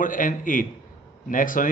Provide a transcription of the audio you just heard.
And 8. Next one.